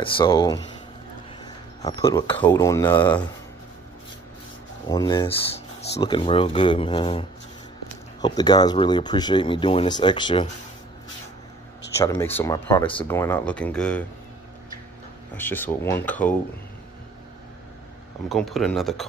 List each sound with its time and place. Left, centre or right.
0.2 s speech: centre
1.4 s a sound: centre
2.4 s speech: centre
4.8 s speech: centre
12.0 s speech: centre
15.3 s speech: centre
18.3 s speech: centre